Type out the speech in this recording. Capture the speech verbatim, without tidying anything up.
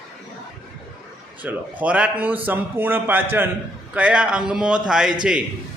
ચલો, ખોરાકનું સંપૂર્ણ પાચન કયા અંગમાં થાય છે?